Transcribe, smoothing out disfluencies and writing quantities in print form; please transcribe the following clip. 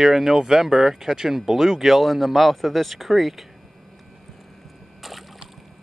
Here in November, catching bluegill in the mouth of this creek.